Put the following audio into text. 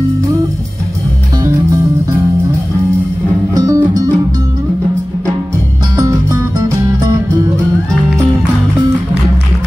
(no speech)